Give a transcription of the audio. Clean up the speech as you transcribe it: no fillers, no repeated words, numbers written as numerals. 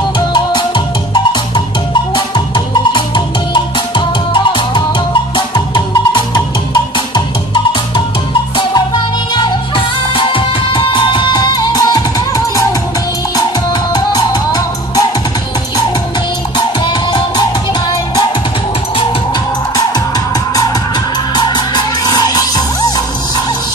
What do you mean? Oh, what do you mean? Say we're running out of time. What do you mean? Oh, what do you mean? Better make your mind. What do you mean?